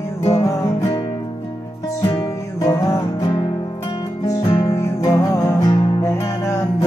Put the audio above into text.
You are, it's who you are, it's who you are, and I'm